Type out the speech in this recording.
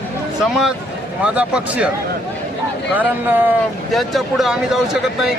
समाज माझा पक्ष, कारण त्याच्या पुढे आम्ही जाऊ शकत नाही.